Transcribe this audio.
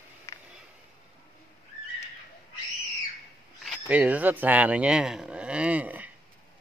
Cây này rất già rồi nha. Đấy.